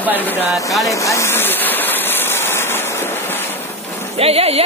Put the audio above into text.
காலை. ஏய் ஏய்.